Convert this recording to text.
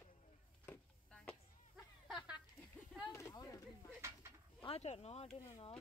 Thanks. I don't know. I didn't know.